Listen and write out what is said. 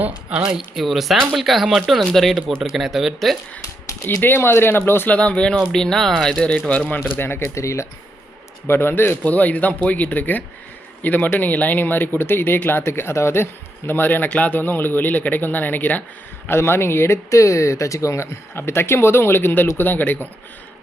ஆனால் ஒரு சாம்பிளுக்காக மட்டும் நான் இந்த ரேட்டு போட்டிருக்கேனே தவிர்த்து இதே மாதிரியான ப்ளவுஸில் தான் வேணும் அப்படின்னா இதே ரேட் வருமானது எனக்கே தெரியல. பட் வந்து பொதுவாக இதுதான் போய்கிட்டு இருக்குது. இதை மட்டும் நீங்கள் லைனிங் மாதிரி கொடுத்து இதே கிளாத்துக்கு, அதாவது இந்த மாதிரியான கிளாத் வந்து உங்களுக்கு வெளியில் கிடைக்கும் தான் நினைக்கிறேன். அது மாதிரி நீங்கள் எடுத்து தைச்சிக்கோங்க. அப்படி தைக்கும்போது உங்களுக்கு இந்த லுக்கு தான் கிடைக்கும்.